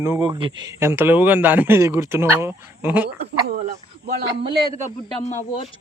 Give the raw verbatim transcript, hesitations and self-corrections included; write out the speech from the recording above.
నువ్వు ఎంత లేవు కానీ దాని మీద ఎగురుతున్నావు. వాళ్ళ అమ్మ లేదుగా బుడ్డమ్మ. ఓర్చు.